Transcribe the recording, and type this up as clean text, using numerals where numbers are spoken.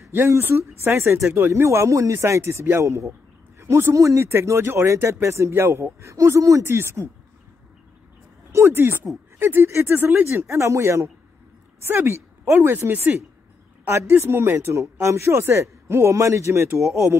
Yɛn use science and technology. Meanwhile, mo nni scientist bia wɔ mo hɔ. Mo nso mo nni technology oriented person bia wɔ hɔ. Mo nso mo nti school. Mo nti school. It is religion ɛna mo yɛ no. Sɛbi, always me say, at this moment no, I'm sure sɛ mo wɔ management wɔ all mo.